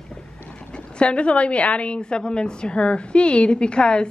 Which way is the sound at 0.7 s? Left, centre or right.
Left.